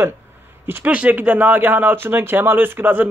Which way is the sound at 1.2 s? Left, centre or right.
Right.